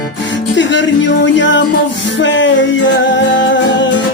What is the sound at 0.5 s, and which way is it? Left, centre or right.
Speech, left.